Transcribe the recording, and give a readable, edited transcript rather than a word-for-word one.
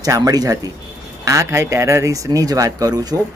ચામડી જ હતી. આ ખાલી ટેરરિસ્ટની જ વાત કરું છું.